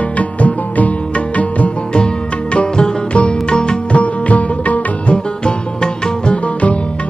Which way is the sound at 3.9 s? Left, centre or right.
Left.